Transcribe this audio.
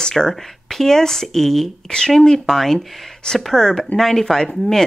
PSE, extremely fine, superb 95 mint.